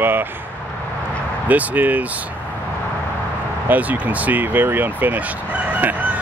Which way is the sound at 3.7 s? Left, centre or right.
Right.